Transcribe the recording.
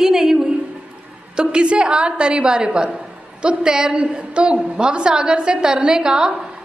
ही नहीं हुई। तो किसे आर तरी बारे पर, तो भवसागर से तरने का।